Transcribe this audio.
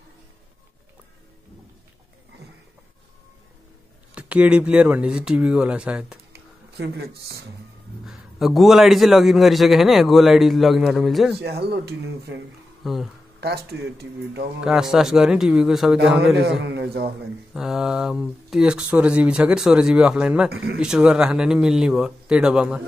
KD player भन्ने चाहिँ टिभीको होला सायद। गुगल आइडी चाहिँ लगइन गरिसकेको छैन, Google ID login गर्न मिल्छ। Hello to new friend. Cast to your TV download. Cast सास्ट गर्ने टिभीको सबै देखाउँदै रहेछ। अफलाइन। यसको 16 GB छ कि 16 GB अफलाइनमा स्टोर गरेर राख्न नि मिल्ने भयो त्यही डब्बामा।